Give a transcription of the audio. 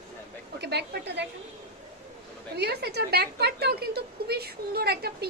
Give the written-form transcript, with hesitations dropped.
ওকে, back পার্টটা দেখেন viewers, এটার ব্যাক পার্টটাও কিন্তু খুবই সুন্দর একটা।